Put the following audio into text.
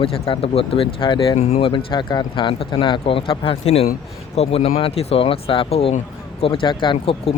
บัญชาการตำรวจตระเวนชายแดน หน่วยบัญชาการฐานพัฒนากองทัพภาคที่ 1 กองพลทหารที่ 2 รักษาพระองค์กองบัญชาการควบคุม